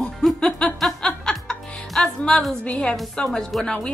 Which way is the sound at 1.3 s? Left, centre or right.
Centre.